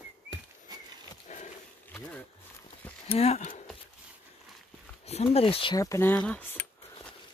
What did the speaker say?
Hear it. Yeah. Somebody's chirping at us.